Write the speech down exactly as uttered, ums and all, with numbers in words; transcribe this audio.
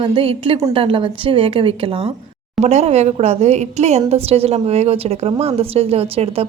வந்து இட்லி குண்டானில் வச்சு வேக வைக்கலாம். ரொம்ப நேரம் வேகக்கூடாது. இட்லி எந்த ஸ்டேஜில் நம்ம வேக வச்சு எடுக்கிறோமோ அந்த ஸ்டேஜில் வச்சு எடுத்தால்.